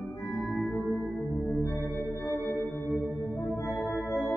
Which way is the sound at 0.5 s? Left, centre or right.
Centre.